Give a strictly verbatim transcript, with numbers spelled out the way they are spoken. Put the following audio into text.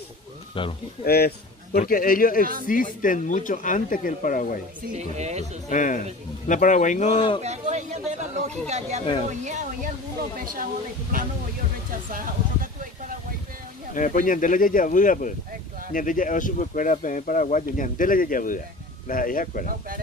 Claro. Es porque ellos existen mucho antes que el Paraguay. Sí, eso sí. Eh, la Paraguay no. Eh. Eh, pues ñande la jajavýa pues. Ñande ja'e chupekuéra peẽ paraguayo, ñande la jajavýa. Ndaha'éi ha'ekuéra.